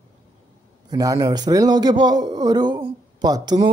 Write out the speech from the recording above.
പിന്നെ ആ നഴ്സറിയിൽ നോക്കിയപ്പോൾ ഒരു 10-100.